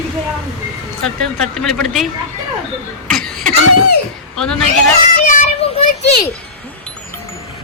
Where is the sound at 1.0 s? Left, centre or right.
Centre.